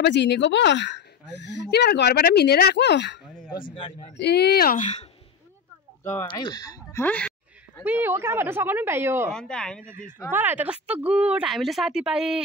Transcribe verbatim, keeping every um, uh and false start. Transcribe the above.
पछि हिँडेको पो, तिमीहरू घरबाट पनि हिँडेर आएको? ए अँ। हँ? उयो हो, कहाँबाट सघाउनु पनि पाइयो। तपाईँहरू त कस्तो गुड, हामीले साथी पाएँ।